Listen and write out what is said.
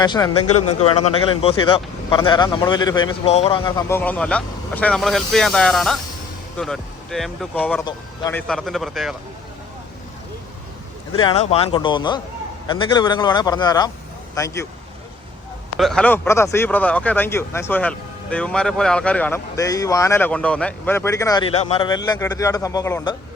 എന്തെങ്കിലും നിങ്ങൾക്ക് വേണമെന്നുണ്ടെങ്കിൽ ഇൻബോക്സ് ചെയ്ത് പറഞ്ഞുതരാം. നമ്മൾ വലിയൊരു ഫേമസ് ബ്ലോഗറോ അങ്ങനെ സംഭവങ്ങളൊന്നും അല്ല, പക്ഷേ നമ്മൾ ഹെൽപ്പ് ചെയ്യാൻ തയ്യാറാണ്. ഇതുണ്ട് ടേം ടു കോവർത്തോ, ഇതാണ് ഈ സ്ഥലത്തിന്റെ പ്രത്യേകത. ഇതിലാണ് വാൻ കൊണ്ടുപോകുന്നത്. എന്തെങ്കിലും വിവരങ്ങൾ വേണമെങ്കിൽ പറഞ്ഞു തരാം. Thank you. Hello brother, see brother, okay, thank you, nice for help. ദൈവന്മാരെ പോലെ ആൾക്കാർ കാണും. ദേ ഈ വാനല കൊണ്ടുപോകുന്നത്. ഇവരെ പേടിക്കേണ്ട കാര്യമില്ല, ഇവന്മാരെല്ലാം ക്രെഡിറ്റ് കാർഡ് സംഭവങ്ങളുണ്ട്.